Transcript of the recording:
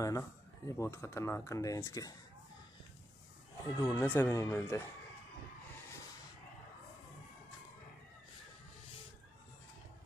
है ना, ये बहुत ख़तरनाक अंडे हैं इसके, ये ढूंढने से भी नहीं मिलते।